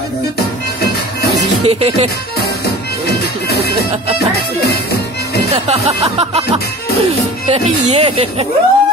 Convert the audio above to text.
ये।